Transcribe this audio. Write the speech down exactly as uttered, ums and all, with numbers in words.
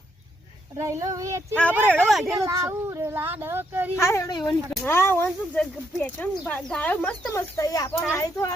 રૈલો વેચી આપણે હેડો વાઢેલો જ છે. લાવું રે લાડ કરી. હા, હેડો એવો નીકળ. હા, વન શું ફેશન ગાયો મસ્ત મસ્ત એ આપણને આવી તો.